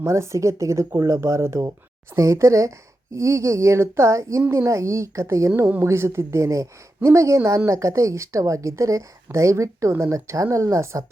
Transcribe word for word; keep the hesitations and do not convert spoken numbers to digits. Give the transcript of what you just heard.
ಮನಸ್ಸಿಗೆ ತೆಗೆದುಕೊಳ್ಳಬಾರದು. ಸ್ನೇಹಿತರೆ, ಹೀಗೆ ಹೇಳುತ್ತಾ ಇಂದಿನ ಈ ಕಥೆಯನ್ನು ಮುಗಿಸುತ್ತಿದ್ದೇನೆ. ನಿಮಗೆ ನನ್ನ ಕತೆ ಇಷ್ಟವಾಗಿದ್ದರೆ ದಯವಿಟ್ಟು ನನ್ನ ಚಾನಲ್ನ ಸಬ್.